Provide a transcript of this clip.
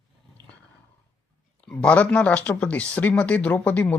ભારતના રાષ્ટ્રપતિ શ્રીમતી દ્રૌપદી.